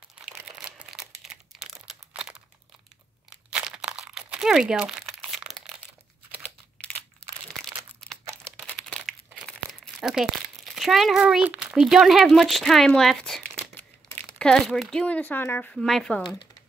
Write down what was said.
Here we go. Okay, try and hurry. We don't have much time left because we're doing this on my phone.